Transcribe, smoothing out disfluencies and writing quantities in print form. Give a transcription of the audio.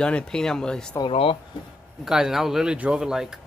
Done and painted, I'm gonna install it all. Guys, and I literally drove it like